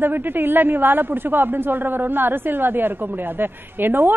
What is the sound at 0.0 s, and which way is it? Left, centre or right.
A woman's voice, right.